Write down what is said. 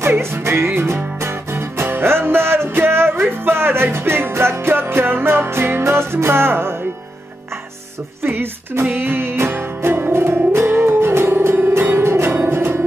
Fist me. And I don't care if I die big black cock and nothing else to my ass, so fist me.